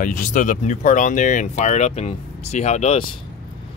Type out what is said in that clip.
You just throw the new part on there and fire it up and see how it does.